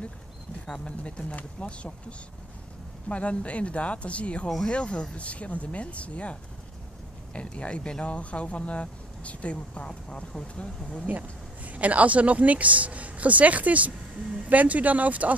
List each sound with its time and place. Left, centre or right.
0.8 s speech: left
7.3 s speech: left
11.1 s speech: right